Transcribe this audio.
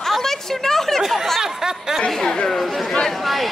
I'll let you know in a couple hours.